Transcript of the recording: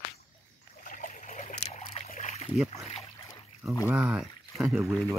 Yep. All right. Kind of weird.